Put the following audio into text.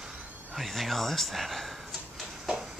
What do you think of all this then?